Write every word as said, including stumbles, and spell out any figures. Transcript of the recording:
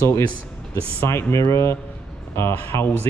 So is the side mirror uh, housing.